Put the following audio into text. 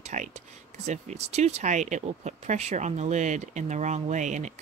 tight, because if it's too tight, it will put pressure on the lid in the wrong way and it